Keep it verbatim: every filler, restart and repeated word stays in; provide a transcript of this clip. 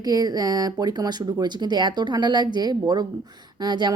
পরিক্রমা শুরু করেছি, কিন্তু এত ঠান্ডা লাগছে, বরফ যেমন।